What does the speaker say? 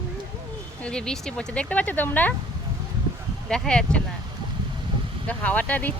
এই যে বৃষ্টি পড়ছে, দেখতে পাচ্ছ তোমরা? দেখা যাচ্ছে না, তো হাওয়াটা দিচ্ছে।